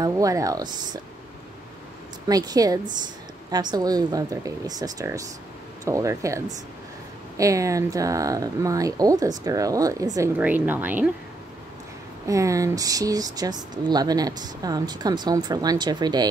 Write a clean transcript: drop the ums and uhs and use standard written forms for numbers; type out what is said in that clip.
What else? My kids absolutely love their baby sisters, to older kids. And my oldest girl is in grade 9. And she's just loving it. She comes home for lunch every day.